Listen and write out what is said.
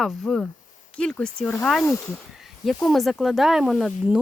В кількості органіки, яку ми закладаємо на дно.